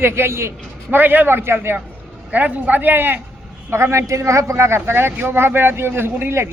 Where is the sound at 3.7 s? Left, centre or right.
Right.